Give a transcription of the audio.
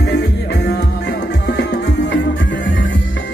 ไม่มีราคา